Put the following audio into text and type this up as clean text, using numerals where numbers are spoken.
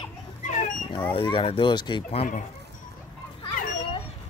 All you gotta do is keep pumping.